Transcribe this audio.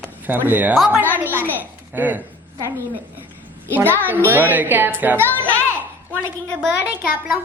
ஃபேமிலியா? ஓபன் பண்ணி பாரு. இதான் நீனு. இதான் Birthday cap. Cap. உனக்கு இங்க பர்த்டே கேப்லாம்.